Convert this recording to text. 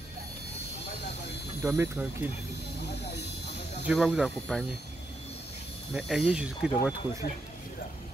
Dormez tranquille. Dieu va vous accompagner. Mais ayez Jésus-Christ dans votre vie.